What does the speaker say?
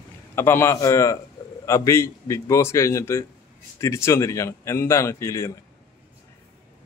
അപ്പൊ അമ്മ, Abi big boss കഴിഞ്ഞിട്ട് തിരിച്ചു വന്നിരിക്കുകയാണ്, എന്താണ് ഫീൽ ചെയ്യുന്നത്?